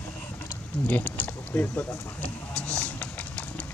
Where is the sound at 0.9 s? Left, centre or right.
Left.